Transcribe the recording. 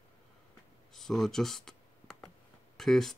So just paste